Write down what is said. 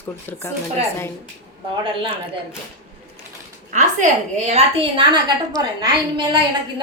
கொடுத்துருக்காங்க. சூப்பராக டிசைன். பார்டர்லாம் அழகாக இருக்கு. ஆசையாக இருக்கு. எல்லாத்தையும் நானா கட்ட போகிறேன். நான் இனிமேலாம் எனக்கு இந்த.